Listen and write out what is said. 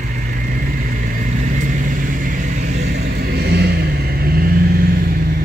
(no speech)